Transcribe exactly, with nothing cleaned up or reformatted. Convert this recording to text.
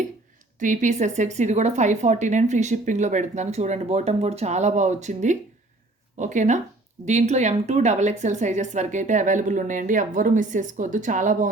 Three pieces sets. ఇది కూడా five forty nine free షిప్పింగ్లో పెడుతున్నాను. చూడండి, బోటం కూడా చాలా బాగా వచ్చింది. ఓకేనా? దీంట్లో M to double X L sizes వరకు అయితే అవైలబుల్ ఉన్నాయండి. ఎవ్వరూ మిస్ చేసుకోవద్దు, చాలా బాగుంది.